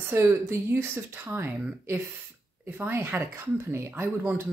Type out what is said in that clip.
So the use of time, if I had a company, I would want to